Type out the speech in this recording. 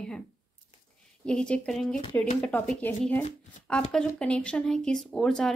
हैं, यही चेक करेंगे। रीडिंग का टॉपिक यही है, आपका जो कनेक्शन है किस ओर जा